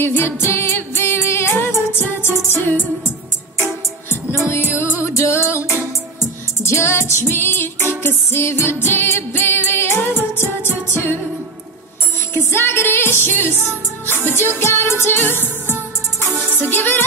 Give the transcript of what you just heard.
If you did, baby, I would touch you too. No, you don't judge me, 'cause if you did, baby, I would touch you too. 'Cause I got issues, but you got 'em too. So give it.